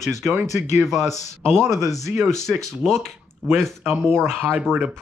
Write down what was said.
Which is going to give us a lot of the Z06 look with a more hybrid approach.